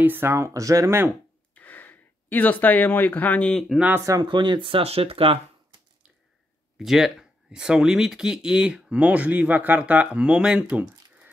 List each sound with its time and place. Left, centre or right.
0.0 s speech: right
0.5 s speech: right
1.5 s gasp: left
3.5 s speech: centre
4.0 s speech: right
4.3 s speech: right
6.8 s speech: centre